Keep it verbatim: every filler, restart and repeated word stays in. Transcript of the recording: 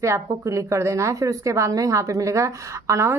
पे आपको क्लिक कर देना है। फिर उसके बाद में यहाँ पे मिलेगा अनाउंस।